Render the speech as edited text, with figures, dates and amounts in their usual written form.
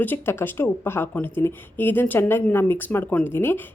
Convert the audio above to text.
ರುಚಿಗೆ ತಕ್ಕಷ್ಟು ಉಪ್ಪು ಹಾಕ್ಕೊಂಡಿದ್ದೀನಿ. ಈಗ ಇದನ್ನು ಚೆನ್ನಾಗಿ ನಾನು ಮಿಕ್ಸ್ ಮಾಡ್ಕೊಂಡಿದ್ದೀನಿ.